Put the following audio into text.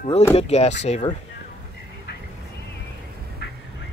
Really good gas saver.